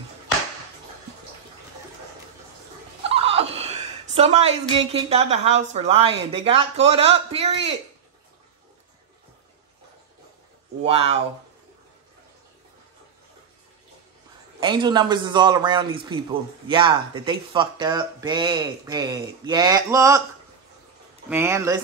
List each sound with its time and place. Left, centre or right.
3.0 s a sound: centre
6.4 s speech: centre
10.8 s speech: centre
14.6 s a man's voice: centre
21.3 s a man's voice: centre